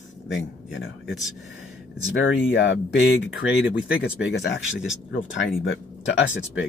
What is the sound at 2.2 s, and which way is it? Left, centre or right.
Speech, left.